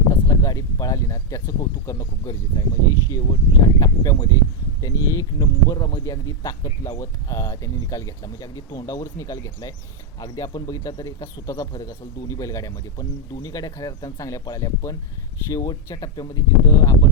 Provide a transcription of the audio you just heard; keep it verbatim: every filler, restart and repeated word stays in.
तासाला गाडी पळाली ना, त्याचं कौतुक करणं खूप गरजेचं आहे. म्हणजे शेवटच्या टप्प्यामध्ये त्यांनी एक नंबरमध्ये अगदी ताकद लावत अ, त्यांनी निकाल घेतला. म्हणजे अगदी तोंडावरच निकाल घेतला आहे. अगदी आपण बघितला तर एका सुताचा फरक असेल दोन्ही बैलगाड्यामध्ये, पण दोन्ही गाड्या खऱ्या अर्थानं चांगल्या पळाल्या. पण शेवटच्या टप्प्यामध्ये जिथं आपण.